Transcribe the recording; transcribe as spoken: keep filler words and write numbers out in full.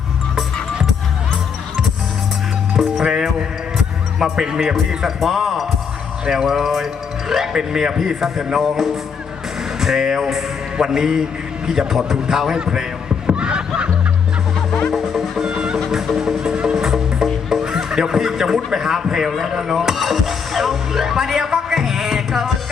แพรว มาเป็นเมียพี่สักพ่อแพรวเอ้ยเป็นเมียพี่สักเถอะน้อง แพรววันนี้พี่จะถอดถุงเท้าให้แพรว เดี๋ยวพี่จะมุดไปหาแพรวแล้วนะน้อง ประเดี๋ยวก็แก่เกิน